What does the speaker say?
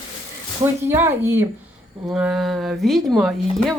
Хоч я і відьма, і є.